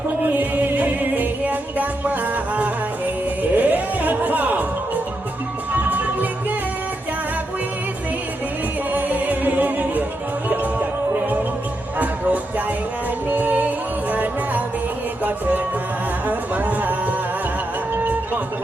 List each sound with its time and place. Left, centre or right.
0.2 s music: right
5.7 s music: right
8.9 s music: right
11.9 s music: right
16.2 s a sound: right
17.9 s music: right